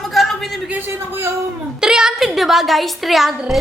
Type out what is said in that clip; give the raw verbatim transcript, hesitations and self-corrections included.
Magkano binibigay sa'yo ng kuya mo? three hundred, di ba guys? three hundred.